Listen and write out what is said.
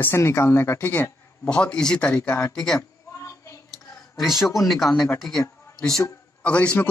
कैसे निकालने का, ठीक है, बहुत इजी तरीका है, ठीक है, रेशियो को निकालने का, ठीक है। रेशियो अगर इसमें।